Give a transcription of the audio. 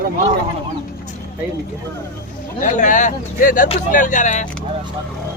தர்பூசணி.